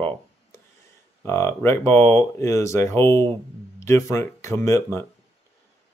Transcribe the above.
Ball. Rec ball is a whole different commitment.